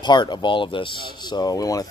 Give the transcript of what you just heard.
Part of all of this. So we want to